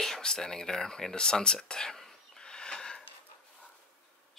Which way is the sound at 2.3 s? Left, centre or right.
Left.